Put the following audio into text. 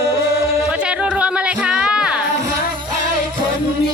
หัวใจรัวๆมาเลยค่ะ